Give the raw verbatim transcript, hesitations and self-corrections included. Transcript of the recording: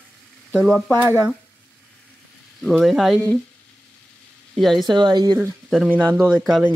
Usted lo apaga, lo deja ahí y ahí se va a ir terminando de calentar.